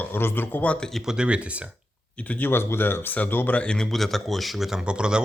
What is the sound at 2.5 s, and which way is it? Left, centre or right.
Speech, left.